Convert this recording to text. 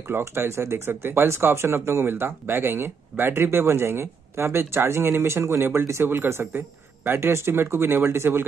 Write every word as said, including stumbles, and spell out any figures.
Clock styles है, देख सकते हैं। पल्स का ऑप्शन अपने को मिलता। बैक आएंगे, बैटरी पे बन जाएंगे तो यहाँ पे चार्जिंग एनिमेशन को इनेबल डिसेबल कर सकते हैं, बैटरी एस्टिमेट को भी इनेबल डिसेबल।